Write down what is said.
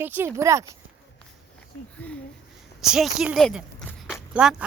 Çekil, bırak. Çekil dedim. Lan.